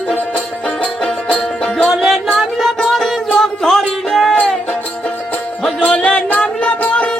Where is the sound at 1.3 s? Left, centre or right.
Left.